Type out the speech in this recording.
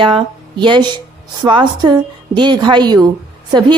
यश, स्वास्थ्य, दीर्घायु सभी।